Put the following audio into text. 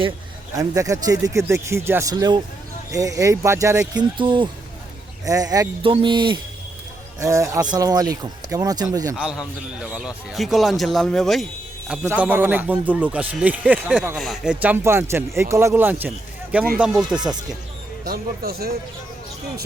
আমি দেখাচ্ছি এদিকে দেখি যে আসলেও এই বাজারে কিন্তু একদমই। আসসালামু আলাইকুম, কেমন আছেন ভাইজান? আলহামদুলিল্লাহ ভালো আছি। কি কলা আনছেন লাল মিয়া ভাই? আপনি তো আমার অনেক বন্ধুর লোক আসলে। চাম্পা কলা। চাম্পা আনছেন, এই কলাগুলো আনছেন, কেমন দাম বলতেছে আজকে? দাম পড়তেছে।